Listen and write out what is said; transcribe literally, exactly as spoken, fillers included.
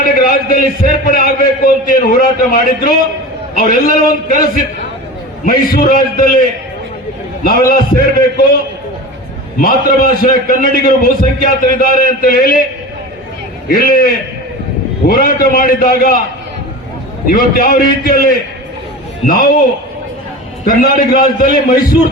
ರಾಜ್ಯದಲ್ಲಿ ಸೇರ್ಪಡೆ ಆಗಬೇಕು ಅಂತ ಏನು ಹೋರಾಟ ಮಾಡಿದ್ರು, ಅವರೆಲ್ಲರೂ ಒಂದು ಕನಸಿತ್ತು, ಮೈಸೂರು ರಾಜ್ಯದಲ್ಲಿ ನಾವೆಲ್ಲ ಸೇರ್ಬೇಕು, ಮಾತೃಭಾಷೆ ಕನ್ನಡಿಗರು ಬಹುಸಂಖ್ಯಾತರಿದ್ದಾರೆ ಅಂತ ಹೇಳಿ ಇಲ್ಲಿ ಹೋರಾಟ ಮಾಡಿದಾಗ, ಇವತ್ತು ಯಾವ ರೀತಿಯಲ್ಲಿ ನಾವು ಕರ್ನಾಟಕ ರಾಜ್ಯದಲ್ಲಿ ಮೈಸೂರು.